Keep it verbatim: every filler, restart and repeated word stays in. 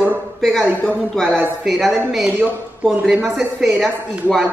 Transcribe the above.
Pegadito junto a la esfera del medio, pondré más esferas igual.